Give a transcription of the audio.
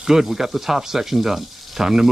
Good, we got the top section done. Time to move.